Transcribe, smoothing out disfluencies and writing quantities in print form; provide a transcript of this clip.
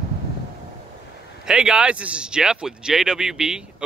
Hey guys, this is Jeff with JWB